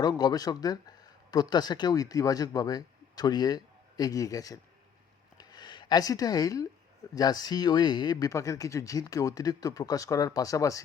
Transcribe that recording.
বরং গবেষকদের প্রত্যাশাকেও ইতিবাচকভাবে ছড়িয়ে এগিয়ে গেছেন। অ্যাসিটাইল যা সিওএ বিপাকের কিছু জিনকে অতিরিক্ত প্রকাশ করার পাশাপাশি।